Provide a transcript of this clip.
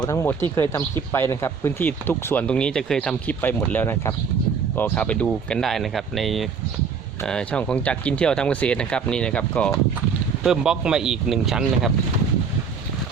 ทั้งหมดที่เคยทำคลิปไปนะครับ พื้นที่ทุกส่วนตรงนี้จะเคยทำคลิปไปหมดแล้วนะครับ ก็เข้าไปดูกันได้นะครับ ใน ช่องของจักรกินเที่ยวทำเกษตรนะครับนี่นะครับ ก็ เพิ่มบล็อกมาอีกหนึ่งชั้นนะครับ